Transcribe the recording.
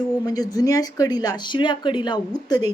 म्हणजे जुन्या कडीला, शिळ्या कडीला ऊत द्यायची.